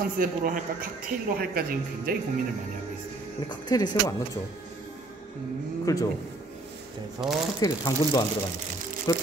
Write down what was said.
컨셉으로 할까 칵테일로 할까 지금 굉장히 고민을 많이 하고 있어요. 근데 칵테일에 새우 안 넣죠. 그렇죠. 그래서 칵테일에 당분도 안 들어가니까.